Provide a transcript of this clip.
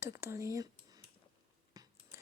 Tak dalej, nie?